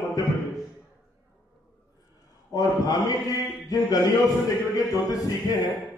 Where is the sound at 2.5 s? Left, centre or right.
Left.